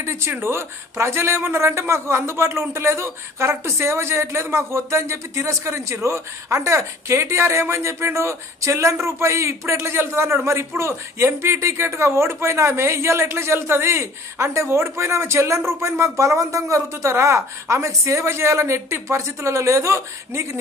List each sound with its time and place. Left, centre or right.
0.0 s a man's voice: right